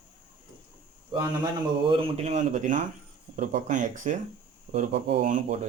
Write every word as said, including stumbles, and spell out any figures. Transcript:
இப்போ அந்த மாதிரி நம்ம ஒவ்வொரு முட்டிலுமே வந்து பார்த்திங்கன்னா ஒரு பக்கம் எக்ஸு, ஒரு பக்கம் ஓன்னு போட்டு.